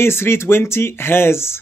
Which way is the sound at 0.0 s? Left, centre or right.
Left.